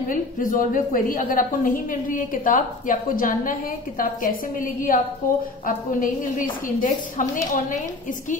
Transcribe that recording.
Will resolve your query. अगर आपको नहीं मिल रही है किताब या आपको जानना है किताब कैसे मिलेगी आपको, आपको नहीं मिल रही इसकी इंडेक्स, हमने ऑनलाइन इसकी।